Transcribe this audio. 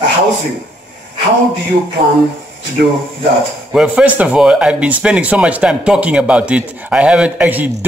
Housing. How do you plan to do that? Well, first of all, I've been spending so much time talking about it, I haven't actually